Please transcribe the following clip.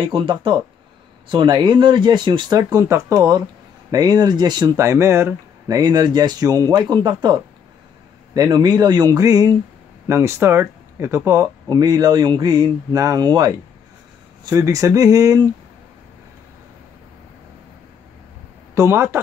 Contactor. So, na-energize yung start contactor, na-energize yung timer, na-energize yung Y contactor. Then, umilaw yung green ng start. Ito po, umilaw yung green ng Y. So, ibig sabihin, tumatak.